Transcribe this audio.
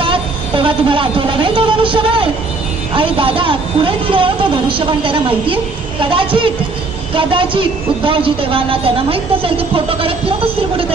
तेव्हा तुम्हाला आठवला नाही तो धनुष्यबाण? आणि दादा, कुठे दिले हो तो धनुष्यबाण त्यांना माहितीये? कदाचित कदाचित उद्धवजी तेव्हा ना त्यांना माहित नसेल, ते फोटो काढत फिरत असतील कुठे.